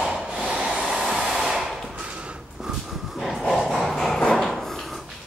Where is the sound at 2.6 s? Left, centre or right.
Centre.